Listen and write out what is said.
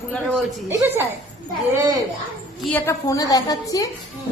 বলছি যে কি একটা ফোনে দেখাচ্ছি।